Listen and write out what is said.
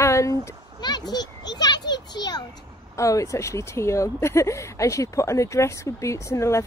And no, it's actually teal. Oh, it's actually teal. And she's put on a dress with boots and a leather.